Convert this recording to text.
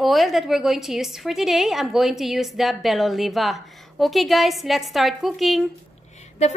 Oil that we're going to use for today, I'm going to use the Belloliva. Okay guys, let's start cooking. The